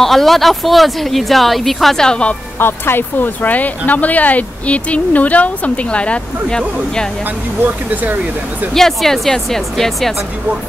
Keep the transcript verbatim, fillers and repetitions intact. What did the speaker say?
A lot of food is uh, because of, of, of Thai food, right? Normally I eating noodle, something like that. Yep. Very good. Yeah, yeah. And you work in this area then, is it? Yes, yes, yes, yes, yes, yes. And you work.